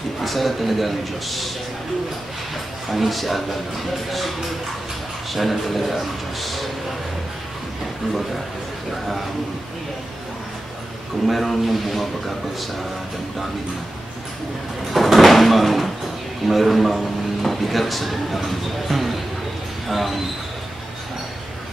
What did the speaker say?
Isa lang talaga ang Diyos. Tanging si Allah lang ang Diyos. Siya lang talaga ang Diyos. Kumbaga, kung mayroon yung bumabagabag sa damdamin mo, kung mayroon mang mabigat sa damdamin mo,